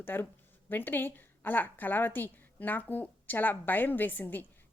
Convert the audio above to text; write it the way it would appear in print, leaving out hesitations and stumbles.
వెంటనే అలా కళావతి, నాకు చాలా భయం వేసింది.